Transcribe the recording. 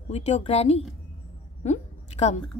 With your granny? Come.